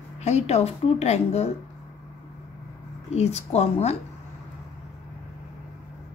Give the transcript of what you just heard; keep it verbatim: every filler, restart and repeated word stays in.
Height of two triangle is common.